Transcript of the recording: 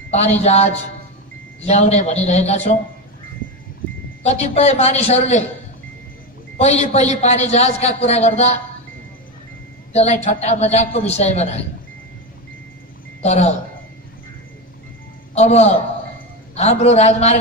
पानी जहाज ल्याउने भनिरहेका छौँ। कतिपय मानिसहरूले पहिले पहिले पानी जहाजका कुरा गर्दा त्यसलाई ठट्टा मजाकको विषय बनाए, तर अब हाम्रो राजमार्ग।